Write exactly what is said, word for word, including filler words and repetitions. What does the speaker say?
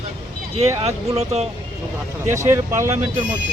যে আজ মূলত দেশের পার্লামেন্টের মধ্যে।